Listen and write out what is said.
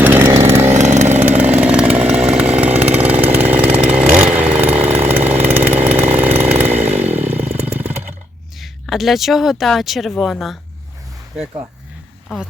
А для чого та червона? Яка? От.